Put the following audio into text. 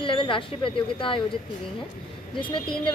Level राष्ट्रीय प्रतियोगिता आयोजित की गई है, जिसमें 3 दिवसीय।